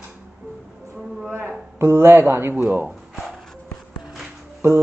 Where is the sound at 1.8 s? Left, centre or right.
Right.